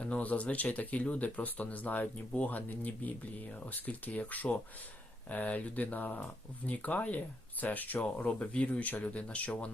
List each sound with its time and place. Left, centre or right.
0.0 s speech: left